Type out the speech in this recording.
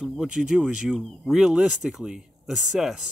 What you do is you realistically assess.